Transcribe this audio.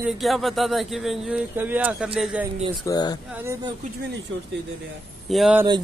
ये क्या पता था कि जो कभी आकर ले जाएंगे इसको यार। यार ये मैं कुछ भी नहीं छोड़ते इधर यार। यार।